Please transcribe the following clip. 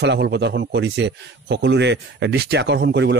ফলাফল প্ৰদৰ্শন কৰিছে, সকলোৰে দৃষ্টি আকৰ্ষণ কৰিবলৈ।